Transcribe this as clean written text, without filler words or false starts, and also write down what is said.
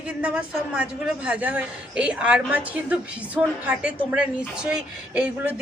কিন্তু আমার সব মাছগুলো ভাজা হয়। এই আর মাছ কিন্তু ভীষণ ফাটে, তোমরা নিশ্চয়ই এইগুলো।